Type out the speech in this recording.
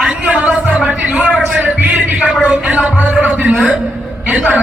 അന്യമതസ്ഥർ മറ്റ് ന്യൂനപക്ഷങ്ങൾ പീഡിപ്പിക്കപ്പെടും എന്ന പ്രചരണത്തിന് എന്താണ്?